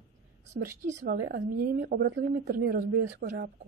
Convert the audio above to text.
Smrští svaly a zmíněnými obratlovými trny rozbije skořápku.